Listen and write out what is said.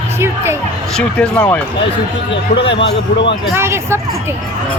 शिवते. शिवतेज नाव आहे. काय शिवतेज? पुढं काय, मागं पुढं मागं? मागे सब कुठे.